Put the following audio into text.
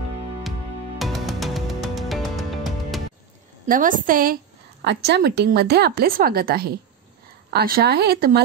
नमस्ते, आजच्या मीटिंगमध्ये आपले स्वागत आहे. आशा आहे तुम्हाला.